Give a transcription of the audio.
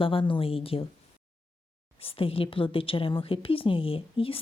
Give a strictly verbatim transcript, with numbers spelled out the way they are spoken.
Флавоноїдів. Стиглі плоди черемухи пізньої.